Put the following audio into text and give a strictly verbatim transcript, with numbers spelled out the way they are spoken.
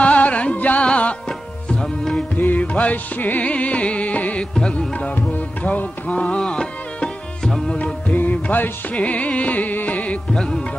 रंजा समिति वशे कंदगो ठौखां समुलती वशे कंद।